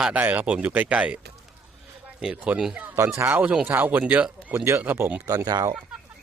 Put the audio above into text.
ระได้ครับผมอยู่ใกล้ๆนี่คนตอนเช้าช่วงเช้าคนเยอะคนเยอะครับผมตอนเช้า